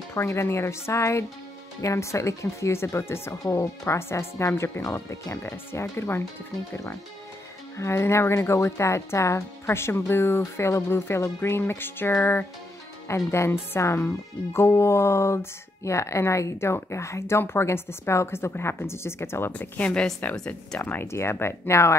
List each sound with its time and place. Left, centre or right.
0.1 s speech: left
7.7 s speech: left
13.1 s speech: left
19.5 s a woman's voice: centre
20.8 s speech: left